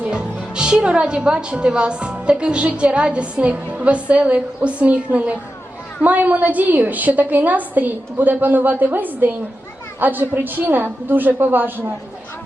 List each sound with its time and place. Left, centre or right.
0.0 s a woman's voice: centre; by 11.7 s right